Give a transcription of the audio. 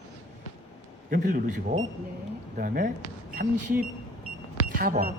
연필 누르시고 네. 그 다음에 34번.